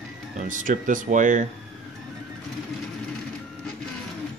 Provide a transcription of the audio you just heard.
I'm going to strip this wire.